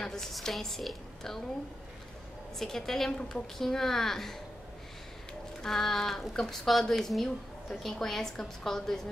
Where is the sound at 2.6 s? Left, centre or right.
Centre.